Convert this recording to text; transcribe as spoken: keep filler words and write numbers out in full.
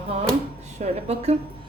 Aha, şöyle bakın.